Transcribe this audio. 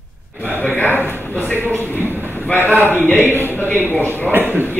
Vai pagar para ser construída. Vai dar dinheiro a quem constrói e